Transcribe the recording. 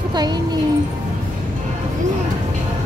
Suka ini.